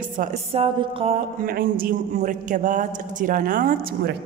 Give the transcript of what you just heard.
الحصة السابقة عندي مركبات اقترانات مركبة.